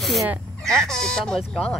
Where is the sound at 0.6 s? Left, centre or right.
Centre.